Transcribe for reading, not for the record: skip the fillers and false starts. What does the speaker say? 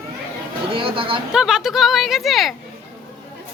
তো বাতু খাওয়া হয়ে গেছে?